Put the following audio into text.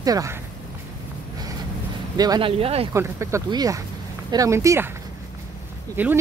De banalidades con respecto a tu vida eran mentiras. Y que el único